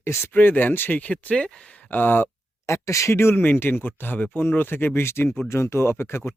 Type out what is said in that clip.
Spray দেন সেই ক্ষেত্রে একটা শিডিউল মেনটেন করতে হবে। 15 থেকে 20 দিন পর্যন্ত অপেক্ষা করতে।